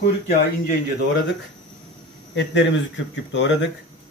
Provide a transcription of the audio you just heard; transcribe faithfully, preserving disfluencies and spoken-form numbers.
Kuyruk yağı ince ince doğradık. Etlerimizi küp küp doğradık.